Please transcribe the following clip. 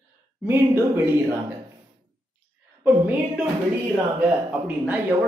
மீண்டும் வெளியிடுறாங்க. இப்ப மீண்டும் வெளியிடுறாங்க அப்படின்னா எவ்வளவு?